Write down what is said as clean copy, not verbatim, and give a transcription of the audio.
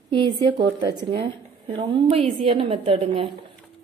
ஈஸியாக கோர்த்தாச்சுங்க. இது ரொம்ப ஈஸியான மெத்தடுங்க.